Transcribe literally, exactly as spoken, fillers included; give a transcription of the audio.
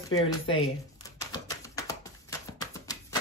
Spirit is saying.